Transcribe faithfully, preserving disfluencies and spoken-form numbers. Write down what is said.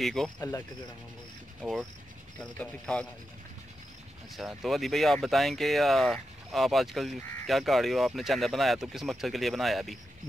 ठीक हो? अल्लाह का करम है, बहुत। और सब ठीक ठाक? अच्छा, तो हादी भाई, आप बताएं कि आप आजकल क्या कर रहे हो? आपने चैनल बनाया तो किस मकसद के लिए बनाया अभी?